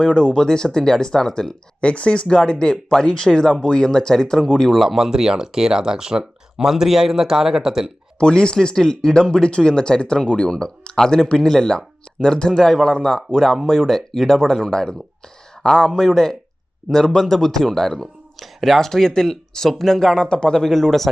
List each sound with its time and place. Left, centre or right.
0.0 s speech: left
1.8 s speech: left
4.7 s speech: centre
4.9 s speech: centre
8.2 s speech: centre
18.3 s speech: centre
20.2 s speech: left
20.7 s speech: centre